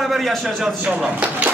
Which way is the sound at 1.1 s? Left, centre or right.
Right.